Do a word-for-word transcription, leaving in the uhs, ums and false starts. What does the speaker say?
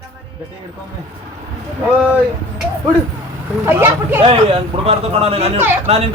ಗಟ್ಟಿ ಹಿಡ್ಕೊಮ್ಮೆ. ಓಯ್, ಬಿಡು. ಏಯ್, ಹಂಗ್ ಬಿಡ್ಬಾರ್ದು ಕಣ. ನಾನು ನಾನು.